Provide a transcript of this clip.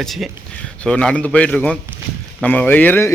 So நடந்து போயிட்டுருக்கோம். நம்ம.